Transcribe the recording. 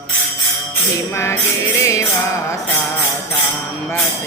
హిమగిరివాస సాంబ.